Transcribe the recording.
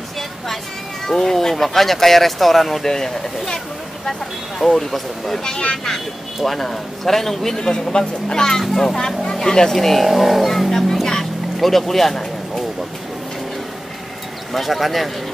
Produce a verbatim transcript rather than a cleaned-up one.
Oh, makanya kayak restoran modelnya. Iya, dulu di Pasar Kembang. Oh, di Pasar Kembang. Punya anak. Oh, anak. Sekarang nungguin di Pasar Kembang siapa? Anak. Oh, pindah sini. Oh. Udah kuliah. Oh, udah kuliah anaknya. Oh, bagus. Bagus. Masakannya.